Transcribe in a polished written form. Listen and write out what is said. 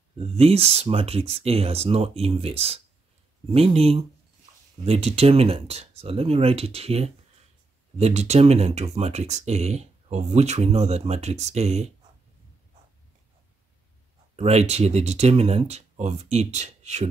This matrix A has no inverse, meaning the determinant. So let me write it here. The determinant of matrix A, of which we know that matrix A, right here, the determinant of it should